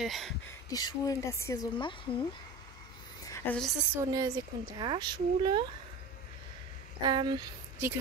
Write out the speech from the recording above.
Die Schulen das hier so machen. Also das ist so eine Sekundarschule. Die